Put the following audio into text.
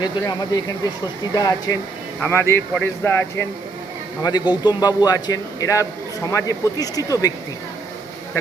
ভেতরে আমাদের এখানে যে ষষ্ঠীদা আছেন, আমাদের পরেশদা আছেন, আমাদের গৌতমবাবু আছেন, এরা সমাজে প্রতিষ্ঠিত ব্যক্তি।